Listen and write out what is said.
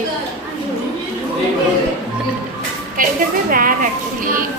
கிடைக்கிறதே rare actually.